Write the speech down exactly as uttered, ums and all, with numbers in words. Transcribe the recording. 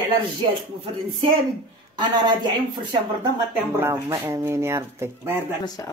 على رجالتك وفي نسابي، أنا راضي عليهم فرشه مرضى مغطيهم برضا. اللهم امين يا ربي. الله يرضى. ما شاء.